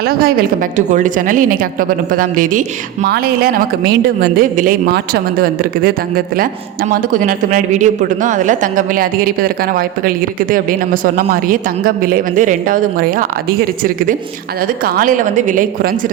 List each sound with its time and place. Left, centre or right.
0.0 s a woman's voice: right